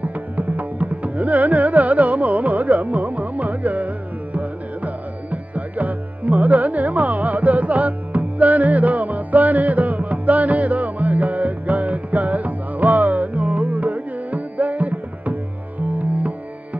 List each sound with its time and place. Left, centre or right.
0.0 s carnatic music: right
16.0 s music: right